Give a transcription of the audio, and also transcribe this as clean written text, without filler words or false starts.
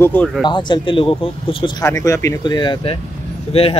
राह चलते लोगों को कुछ कुछ खाने को या पीने को दिया जाता है।